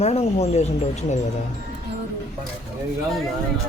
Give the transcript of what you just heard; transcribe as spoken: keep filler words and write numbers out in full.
Madam phone చేసింటే వచ్చిండేది కదా.